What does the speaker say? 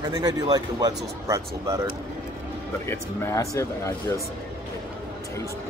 I think I do like the Wetzel's Pretzel better. But it's massive, and it tastes